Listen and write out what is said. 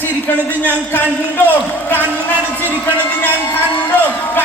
ചിരിക്കണത് ഞാൻ കണ്ടു, കണ്ണടച്ചിരിക്കണത് ഞാൻ കണ്ടു.